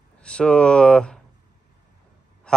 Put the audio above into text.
So.